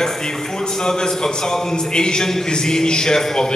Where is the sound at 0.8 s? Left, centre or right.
Left.